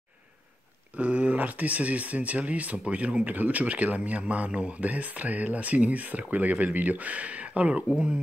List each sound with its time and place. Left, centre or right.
0.9 s speech: right